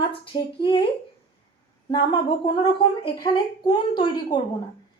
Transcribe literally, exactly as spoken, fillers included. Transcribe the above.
ঠেকিয়েই নামাবো, কোনো রকম এখানে কোণ তৈরি করব না।